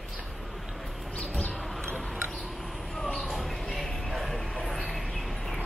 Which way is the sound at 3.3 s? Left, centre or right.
Centre.